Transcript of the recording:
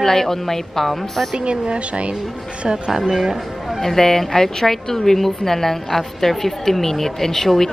Apply on my palms. Patingin nga, Shine, sa camera. And then, I'll try to remove na lang after 50 minutes and show it.